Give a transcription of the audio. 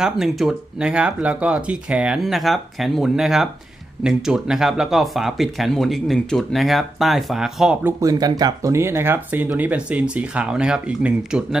ครับ1จุดนะครับแล้วก็ที่แขนนะครับแขนหมุนนะครับ1จุดนะครับแล้วก็ฝาปิดแขนหมุนอีก1จุดนะครับใต้ฝาครอบลูกปืนกันกลับตัวนี้นะครับซีลตัวนี้เป็นซีลสีขาวนะครับอีก1จุดนั่น